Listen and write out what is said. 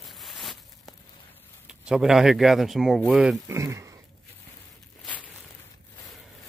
So I've been out here gathering some more wood.